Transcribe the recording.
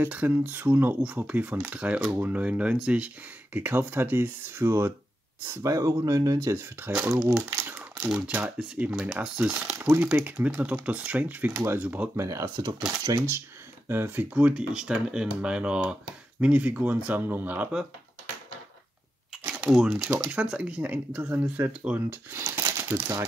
Drin zu einer UVP von 3,99 Euro. Gekauft hatte ich es für 2,99 Euro, also für 3 Euro. Und ja, ist eben mein erstes Polybag mit einer Doctor Strange Figur, also überhaupt meine erste Doctor Strange Figur, die ich dann in meiner Minifigurensammlung habe. Und ja, ich fand es eigentlich ein interessantes Set und ich würde sagen,